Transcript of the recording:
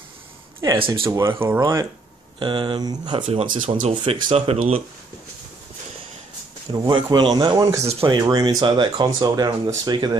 Yeah, it seems to work alright. Hopefully once this one's all fixed up, it'll work well on that one, because there's plenty of room inside that console down in the speaker there.